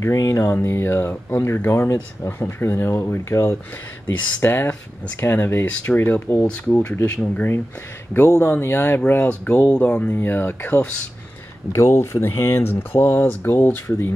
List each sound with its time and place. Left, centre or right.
0.0 s speech: left
0.6 s speech: left
6.5 s speech: left
8.5 s speech: left
11.7 s speech: left